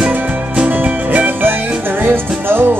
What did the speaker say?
Everything there is to know.